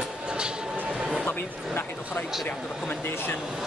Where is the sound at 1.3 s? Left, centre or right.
Left.